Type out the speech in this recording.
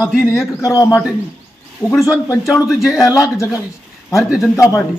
એક કરવા માટેની 1995થી જે અહેલાક જગાવી છે ભારતીય જનતા પાર્ટી.